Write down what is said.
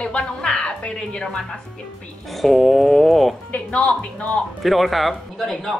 ว่าน้องหนาไปเรียนเยอรมันมา 11 ปี โห เด็กนอกเด็กนอก พี่โน้ตครับ นี่ก็เด็กนอก